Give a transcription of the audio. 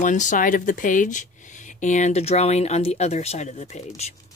One side of the page and the drawing on the other side of the page.